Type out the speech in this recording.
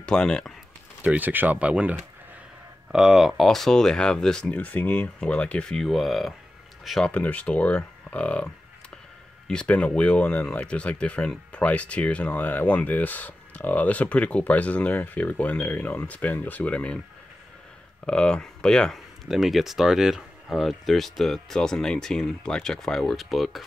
Planet 36 shop by Winda. Also, they have this new thingy where, like, if you shop in their store, you spin a wheel and then like there's like different price tiers and all that. I won this. There's some pretty cool prices in there. If you ever go in there, you know, and spin, you'll see what I mean. But yeah, let me get started. There's the 2019 Blackjack Fireworks book.